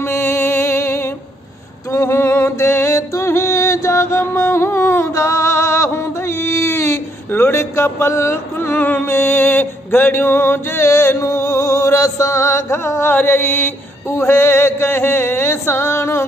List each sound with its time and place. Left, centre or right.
0.0 s music: left
5.9 s a sound: left
7.4 s music: left
13.1 s mantra: left